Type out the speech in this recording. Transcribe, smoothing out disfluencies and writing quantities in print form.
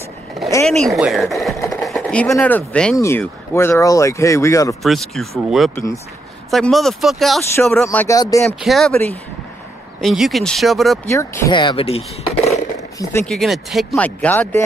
Anywhere. Even at a venue where they're all like, hey, we gotta frisk you for weapons. It's like, motherfucker, I'll shove it up my goddamn cavity. And you can shove it up your cavity. If you think you're gonna take my goddamn